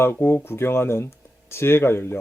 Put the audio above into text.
하고 구경하는 지혜가 열려.